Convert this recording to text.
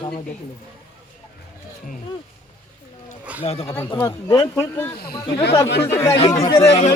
ফুল কি প্রকার ফুল টুল লাগিয়ে দিছে রে।